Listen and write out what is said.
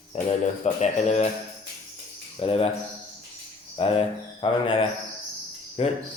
ไปเลยเร็วต่อแตะไปเลยไป ไปเลยไป ไปเลยเข้าข้างในไป ขึ้น